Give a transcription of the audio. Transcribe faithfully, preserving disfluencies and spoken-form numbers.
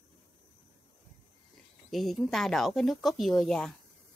Vậy thì chúng ta đổ cái nước cốt dừa vào.